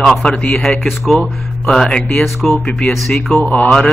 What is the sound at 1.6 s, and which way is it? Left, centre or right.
Speech, centre.